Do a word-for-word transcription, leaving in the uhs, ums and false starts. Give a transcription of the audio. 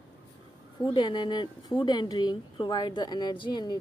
Food and, food and drink provide the energy and.